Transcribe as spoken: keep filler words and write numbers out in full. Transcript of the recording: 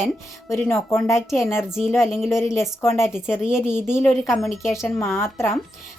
ഒരു no contact എനർജിയിലോ അല്ലെങ്കിൽ ഒരു ലെസ് കോണ്ടാക്റ്റ്, ചെറിയ രീതിയിലൊരു കമ്മ്യൂണിക്കേഷൻ മാത്രം.